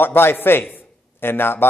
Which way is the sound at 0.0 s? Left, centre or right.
Left.